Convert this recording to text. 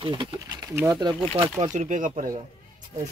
ये देखिए मात्र आपको 5-5 रुपये का पड़ेगा।